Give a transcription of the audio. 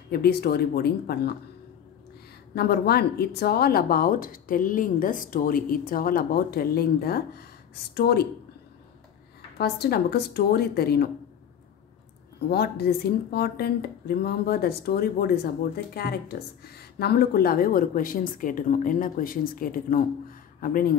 எப்படி story boarding பண்ணலாம்? Number one, it's all about telling the story. It's all about telling the story. First நமக்கு story தெரியணும். What is important, remember the story board is about the characters. நம்மளுக்குள்ளாவே ஒரு questions கேட்டுக்கணும். என்ன questions கேட்டுக்கணும் அப்படின்னு நீங்கள்